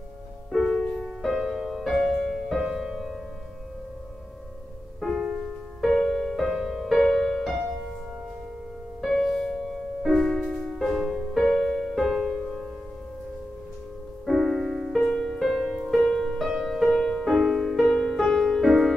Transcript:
(no speech)